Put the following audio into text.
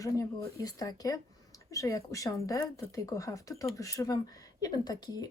Założenie jest takie, że jak usiądę do tego haftu, to wyszywam jeden taki